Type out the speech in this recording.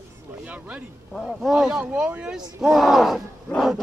Are y'all ready? Are y'all warriors?